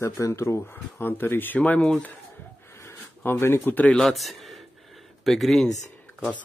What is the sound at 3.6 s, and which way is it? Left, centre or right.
Speech, centre.